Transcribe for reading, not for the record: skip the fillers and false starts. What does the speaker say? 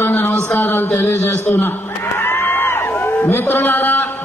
నమస్కారాలు తెలియజేస్తున్నా. మిత్రులారా,